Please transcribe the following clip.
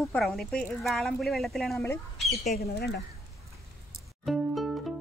സൂപ്പറാവും. ഇപ്പോൾ വാളംപുളി വെള്ളത്തിലാണ് നമ്മൾ ഇട്ടേക്കുന്നത് കണ്ടോ.